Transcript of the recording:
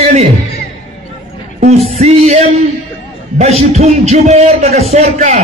Kane u CEM ba shu thung jubor da ka sorkar.